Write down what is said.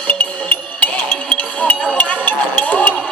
นี่ของรางวัลโอ้โห